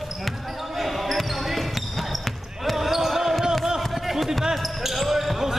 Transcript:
Good defense.